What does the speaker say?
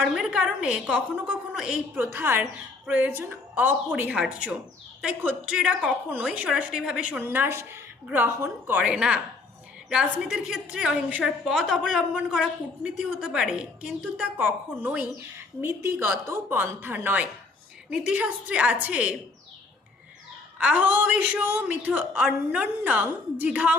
ধর্মের কারণে কখনো কখনো এই প্রথার প্রয়োজন অপরিহার্য। তাই ক্ষত্রিয়রা কখনোই সরাসরিভাবে সন্ন্যাস গ্রহণ করে না। রাজনীতির ক্ষেত্রে অহিংসার পথ অবলম্বন করা কূটনীতি হতে পারে, কিন্তু তা কখনোই নীতিগত পন্থা নয়। নীতিশাস্ত্রে আছে, আহো বিষ মিথ অন্যন্যং জিঘাং।